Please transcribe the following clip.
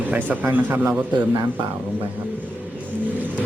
ไปสักพักนะครับ เราก็เติมน้ำเปล่าลงไปครับ